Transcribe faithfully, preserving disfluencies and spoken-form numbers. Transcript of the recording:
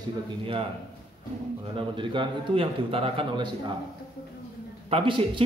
Kekinian, mengenai pendidikan itu yang diutarakan oleh si A. Tapi si, si